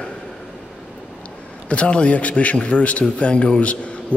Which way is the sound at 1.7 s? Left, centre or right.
Left.